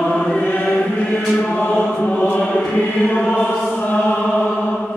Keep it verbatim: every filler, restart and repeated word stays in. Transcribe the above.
Virgo gloriosa.